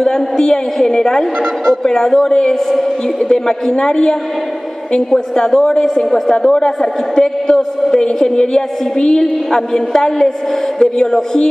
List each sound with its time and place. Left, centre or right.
0.0 s a woman's voice: centre